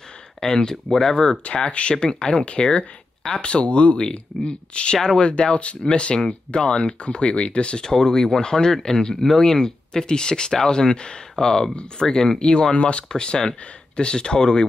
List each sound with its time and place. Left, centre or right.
0.4 s speech: centre
0.8 s speech: centre
1.1 s speech: centre
1.4 s speech: left
4.9 s speech: centre
5.3 s speech: left